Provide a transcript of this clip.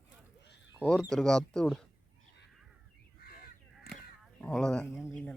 கோர்த்துருக்கு, அத்து விடு, அவ்வளோதான். என் கையில்.